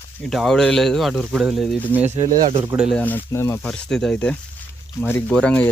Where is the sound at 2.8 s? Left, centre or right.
Centre.